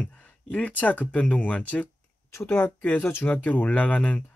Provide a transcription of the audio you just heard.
1차 급변동 구간, 즉 초등학교에서 중학교로 올라가는